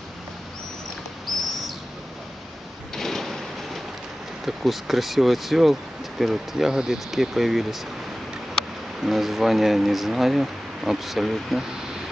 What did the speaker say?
Так куст красиво цвел, теперь вот ягоды такие появились. Название не знаю абсолютно.